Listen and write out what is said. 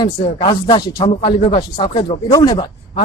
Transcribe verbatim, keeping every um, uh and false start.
გაზრდაში, ჩამოყალიბებაში სამხედრო პიროვნებად.